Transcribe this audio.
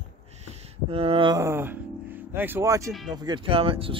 Thanks for watching. Don't forget to comment, subscribe.